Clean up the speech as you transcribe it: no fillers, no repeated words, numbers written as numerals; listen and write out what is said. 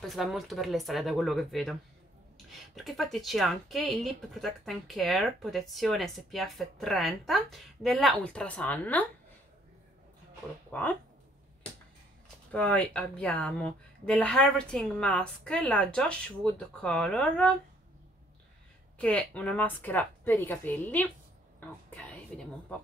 Questo va molto per l'estate da quello che vedo. Perché infatti c'è anche il Lip Protect and Care protezione SPF 30 della Ultrasun. Eccolo qua. Poi abbiamo della Everything Mask, la Josh Wood Color, che è una maschera per i capelli. Ok, vediamo un po'